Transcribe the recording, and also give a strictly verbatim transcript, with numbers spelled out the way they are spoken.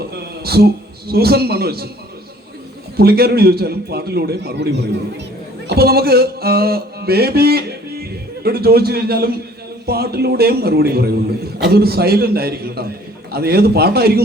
സു- സൂസൻ മനോജ്, പുള്ളിക്കാരോട് ചോദിച്ചാലും പാട്ടിലൂടെ മറുപടി പറയുള്ളൂ. അപ്പോൾ നമുക്ക് ആ, ബേബിയോട് ചോദിച്ചു കഴിഞ്ഞാലും പാട്ടിലൂടെയും മറുപടി പറയുള്ളൂ. അതൊരു സൈലന്റ് ആയിരിക്കും കേട്ടോ. അത് ഏത് പാട്ടായിരിക്കും.